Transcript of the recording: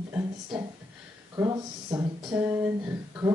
And step, cross, side turn, cross.